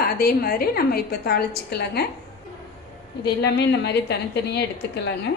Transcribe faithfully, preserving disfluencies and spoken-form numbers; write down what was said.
அதே மாதிரி நம்ம இப்போ தாளிச்சுக்கலாங்க. இது எல்லாமே இந்த மாதிரி தனித்தனியாக எடுத்துக்கலாங்க.